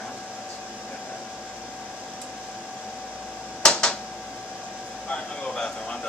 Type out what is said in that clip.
Alright, I'm going to the bathroom. I'm done.